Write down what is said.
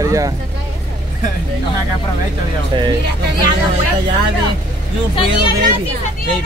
Ya. No, acá aprovecho, viejo. Sí. Esta llave. Yo no puedo, baby.